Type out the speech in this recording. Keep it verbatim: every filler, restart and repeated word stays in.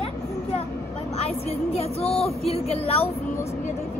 Jetzt sind wir beim Eis. Wir sind ja so viel gelaufen, mussten wir durch die